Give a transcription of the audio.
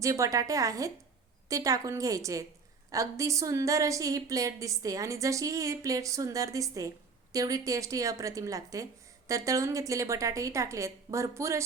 जे बटाटे आहेत ते टाकून घ्यायचे आहेत. अगदी सुंदर अशी ही प्लेट दिसते आणि जशी ही प्लेट सुंदर दिसते तेवढी टेस्टही अप्रतिम लागते. तर तळून घेतलेले बटाटेही टाकलेत. भरपूर.